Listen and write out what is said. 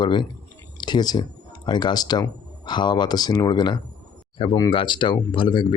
পারবে, ঠিক আছে। আর গাছটাও হাওয়া বাতাসে নড়বে না এবং গাছটাও ভালো থাকবে।